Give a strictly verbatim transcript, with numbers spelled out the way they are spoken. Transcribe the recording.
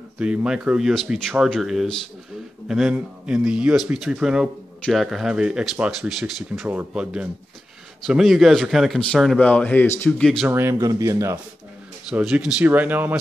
The micro U S B charger is. And then in the U S B three point oh jack, I have a Xbox three sixty controller plugged in. So many of you guys are kinda concerned about, hey, is two gigs of RAM gonna be enough? So as you can see right now on my